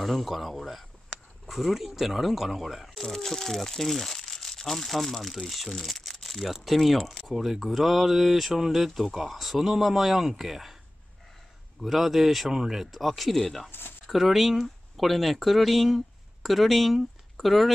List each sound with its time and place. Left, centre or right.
0.0 s speech: centre
2.9 s speech: centre
5.8 s crumpling: centre
6.5 s speech: centre
11.8 s speech: centre
13.7 s a sound: left
14.0 s speech: centre